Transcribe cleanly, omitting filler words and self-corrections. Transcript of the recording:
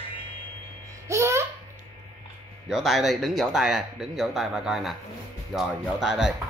Vỗ tay đi, đứng vỗ tay này, đứng vỗ tay ba coi nè. Rồi vỗ tay đây.